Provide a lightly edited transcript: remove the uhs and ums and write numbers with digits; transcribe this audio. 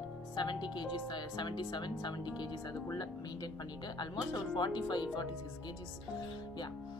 70 kgs, 77, 70 kgs அதுக்குள்ளே maintain பண்ணிவிட்டு almost ஒரு 45, 46 kgs, yeah.